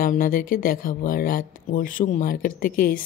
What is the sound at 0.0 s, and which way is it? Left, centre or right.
Speech, left.